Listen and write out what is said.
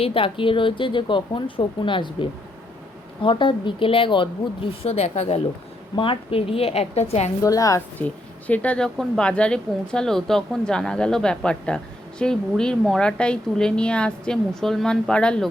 তাকিয়ে রয়েছে যে কখন শকুন আসবে। হঠাৎ বিকেলে এক অদ্ভুত দৃশ্য দেখা গেল। মাঠ পেরিয়ে একটা চ্যাংদোলা আসছে। সেটা যখন বাজারে পৌঁছালো তখন জানা গেল ব্যাপারটা। সেই বুড়ির মড়াটাই তুলে নিয়ে আসছে মুসলমান পাড়ার লোক।